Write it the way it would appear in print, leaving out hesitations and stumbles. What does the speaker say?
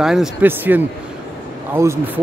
Kleines bisschen außen vor.